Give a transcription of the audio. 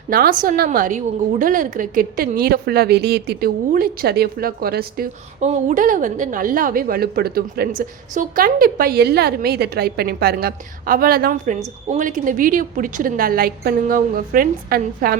நான் சொன்ன மாதிரி உங்கள் உடலில் இருக்கிற கெட்ட நீரை ஃபுல்லாக வெளியேற்றிட்டு ஊளைச்சதையை ஃபுல்லாக குறைச்சிட்டு உங்கள் உடலை வந்து நல்லாவே வலுப்படுத்தும் ஃப்ரெண்ட்ஸ். ஸோ கண்டிப்பாக எல்லாருமே இதை ட்ரை பண்ணி பாருங்கள். அவ்வளோதான் ஃப்ரெண்ட்ஸ். உங்களுக்கு இந்த வீடியோ பிடிச்சிருந்தா லைக் பண்ணுங்கள். உங்கள் ஃப்ரெண்ட்ஸ் அண்ட்